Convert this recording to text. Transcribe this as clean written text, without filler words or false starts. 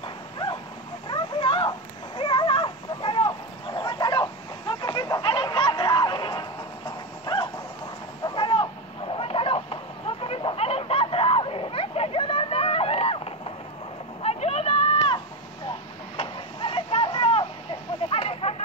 ¡Rápido! ¡Mírala! ¡Suéltalo! ¡Suéltalo! ¡No te quito! ¡Alessandro! ¡Suéltalo! ¡Suéltalo! ¡No te quito! ¡Alessandro! ¡Ayúdame! ¡Ayuda! ¡Alessandro! ¡Alessandro!